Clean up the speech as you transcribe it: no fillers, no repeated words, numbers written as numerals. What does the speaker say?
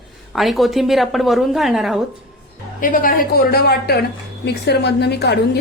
आणि कोथिंबीर आपण वरून घालणार आहोत. हे बघा, हे कोरडं वाटण मिक्सरमधनं मी काढून.